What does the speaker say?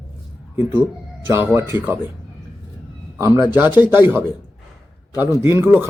কিন্তু যা হওয়া ঠিক হবে, আমরা যা চাই তাই হবে, কারণ দিনগুলো।